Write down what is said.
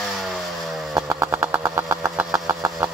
(no speech)